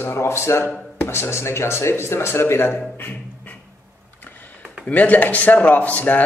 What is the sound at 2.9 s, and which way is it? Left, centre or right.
Music, left.